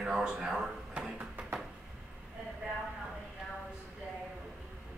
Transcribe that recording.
Dollars an hour, I think. And about how many hours a day or a week?